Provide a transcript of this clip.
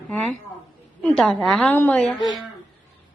Hả? Tỏ ra hăng mơi á.